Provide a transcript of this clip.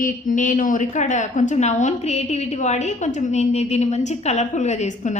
నేను రికార్డ్ కొంచెం నా ఓన్ క్రియేటివిటీ వాడి కొంచెం నేను దీన్ని మంచి కలర్ఫుల్గా చేసుకున్నాను.